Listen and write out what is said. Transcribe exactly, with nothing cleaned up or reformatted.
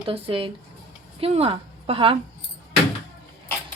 असेल किंवा पहा.